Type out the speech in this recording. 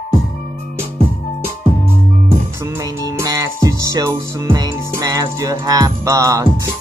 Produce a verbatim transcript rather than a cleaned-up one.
So many masks you show, so many smiles you have bought.